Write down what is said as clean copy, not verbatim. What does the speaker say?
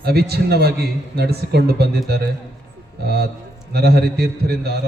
ಅವಿಚ್ಛಿನ್ನವಾಗಿ ನಡೆಸಿಕೊಂಡು ಬಂದಿದ್ದಾರೆ. ನರಹರಿ ತೀರ್ಥರಿಂದ.